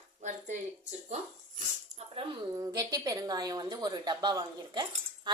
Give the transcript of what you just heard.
வறுத்து வச்சுருக்கோம். அப்புறம் கெட்டி பெருங்காயம் வந்து ஒரு டப்பா வாங்கியிருக்கேன்.